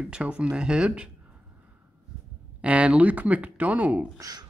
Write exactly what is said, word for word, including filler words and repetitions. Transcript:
Tell from their head. And Luke McDonald.